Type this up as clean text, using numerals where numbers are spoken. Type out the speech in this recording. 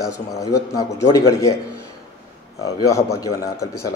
ಸುಮಾರು 54 ಜೋಡಿಗಳಿಗೆ ವಿವಾಹ ಭಾಗ್ಯವನ್ನು ಕಲ್ಪಿಸಲಾಗಿದೆ.